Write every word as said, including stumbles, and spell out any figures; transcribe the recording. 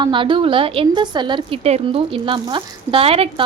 நடுவில் எந்த செல்லர்கிட்ட இருந்தும் இல்லாமல் டைரெக்டாக.